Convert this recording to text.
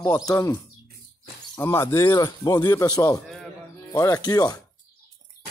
Botando a madeira. Bom dia, pessoal. Olha aqui, ó.